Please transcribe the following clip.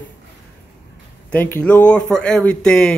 Thank you, Lord, for everything.